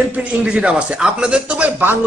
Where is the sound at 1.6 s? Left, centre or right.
Right.